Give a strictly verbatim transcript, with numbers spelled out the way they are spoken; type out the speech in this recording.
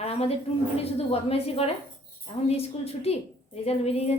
আর আমাদের টুনটুনি শুধু বদমাইশি করে। এখন যে স্কুল ছুটি, রেজাল্ট বেরিয়ে গেছে।